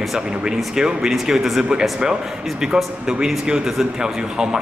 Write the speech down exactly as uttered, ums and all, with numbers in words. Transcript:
Yourself in a weighing scale. Weighing scale doesn't work as well. It's because the weighing scale doesn't tell you how much.